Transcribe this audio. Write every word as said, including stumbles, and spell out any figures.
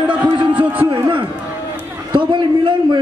एउटा क्वेसन सोध्छु होइन, तपाईँले मिलाउनु भयो।